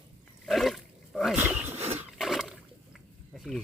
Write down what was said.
Ay, ay. Sige.